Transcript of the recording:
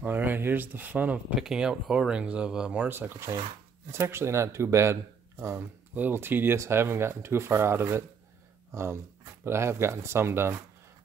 Alright, here's the fun of picking out O-rings of a motorcycle chain. It's actually not too bad. A little tedious. I haven't gotten too far out of it, but I have gotten some done.